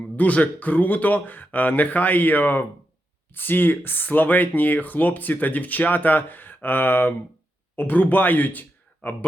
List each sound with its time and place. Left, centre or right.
0.2 s speech: left